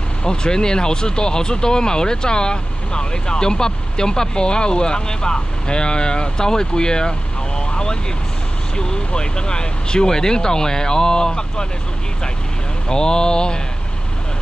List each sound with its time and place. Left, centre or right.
0.2 s speech: left
12.8 s speech: left